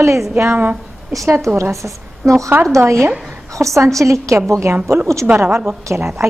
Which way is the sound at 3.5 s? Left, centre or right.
Right.